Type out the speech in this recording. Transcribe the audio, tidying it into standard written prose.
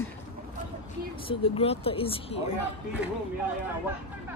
So the grotto is here. Oh yeah, tea room. Yeah. What?